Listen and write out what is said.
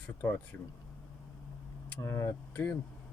Ситуацію. Ти